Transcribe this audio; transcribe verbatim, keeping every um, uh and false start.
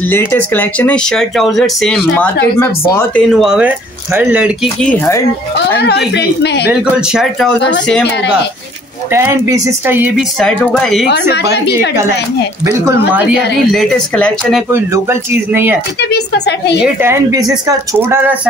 Latest collection है, shirt trouser same market में बहुत इन हुआ है, हर लड़की की, हर आंटी की, बिल्कुल shirt trouser same होगा। टेन पीसेस का ये भी सेट होगा, एक से बढ़ के एक कलर है। बिल्कुल मारिया भी लेटेस्ट कलेक्शन है, कोई लोकल चीज नहीं है। कितने पीस का सेट है ये? टेन पीसेस का छोटा सा।